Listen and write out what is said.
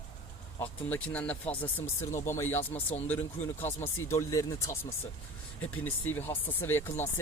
Aklımdakinden de fazlası Mısır'ın Obama'yı yazması, onların kuyunu kazması, idollerinin tasması. Hepiniz TV hastası ve yakından.